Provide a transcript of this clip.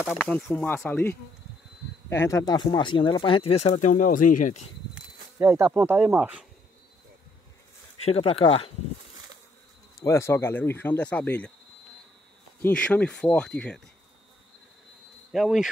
Tá botando fumaça ali. E a gente vai botar uma fumacinha nela pra gente ver se ela tem um melzinho, gente. E aí, tá pronto aí, macho? Chega pra cá. Olha só, galera, o enxame dessa abelha. Que enxame forte, gente. É um